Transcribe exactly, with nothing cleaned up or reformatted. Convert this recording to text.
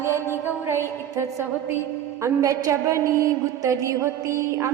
आलेली गौराई इथंच होती, आंब्याच्या बनी गुतली होती.